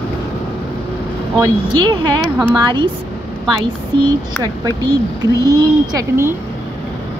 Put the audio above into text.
और ये है हमारी स्पाइसी चटपटी ग्रीन चटनी।